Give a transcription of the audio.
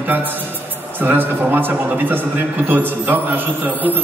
Să trăiască formația Moldovița, să trăim cu toții. Doamne ajută, multă.